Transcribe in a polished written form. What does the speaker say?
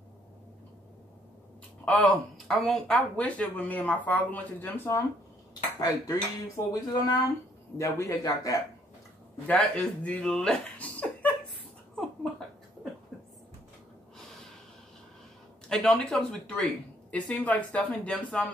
Oh, I wish that when me and my father went to Dimsum like 3-4 weeks ago now, that we had got that. That is delicious. Oh my goodness. It normally comes with 3. It seems like stuff in dim sum